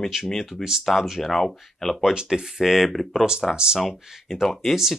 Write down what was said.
Comprometimento do estado geral, ela pode ter febre, prostração. Então, esse